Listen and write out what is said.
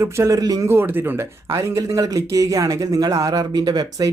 ഡിസ്ക്രിപ്ഷനിൽ ഒരു ലിങ്ക് കൊടുത്തിട്ടുണ്ട്. ആ ലിങ്കിൽ നിങ്ങൾ ക്ലിക്ക് ചെയ്യുകയാണെങ്കിൽ നിങ്ങൾ RRBന്റെ വെബ്സൈറ്റ്.